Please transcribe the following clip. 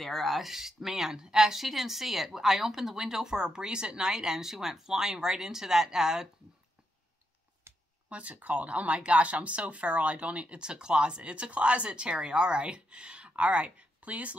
There, man, she didn't see it. I opened the window for a breeze at night, and she went flying right into that, what's it called? Oh my gosh, I'm so feral. I don't, it's a closet. It's a closet, Terry. All right. All right. Please.